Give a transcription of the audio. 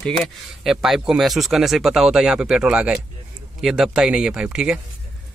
ठीक है। ये पाइप को महसूस करने से पता होता है यहाँ पे पेट्रोल आ गए, ये दबता ही नहीं है पाइप, ठीक है।